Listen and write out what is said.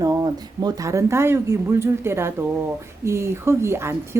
뭐 다른 다육이 물 줄 때라도 이 흙이 안 튀어.